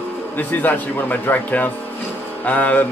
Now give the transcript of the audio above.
This is actually one of my drag cars.